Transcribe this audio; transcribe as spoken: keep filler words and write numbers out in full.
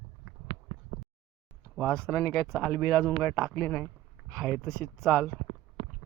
वासराने काय चाल बिल अजून काय टाकली नाही, आहे तशीच चाल.